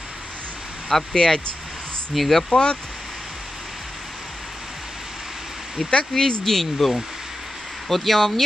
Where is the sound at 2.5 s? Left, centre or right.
Left.